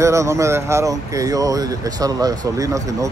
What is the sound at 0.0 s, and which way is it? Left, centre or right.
Speech, centre.